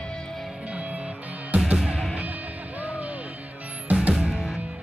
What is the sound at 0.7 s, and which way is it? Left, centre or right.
Music, right.